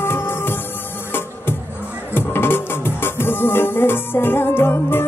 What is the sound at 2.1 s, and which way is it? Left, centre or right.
Music, left.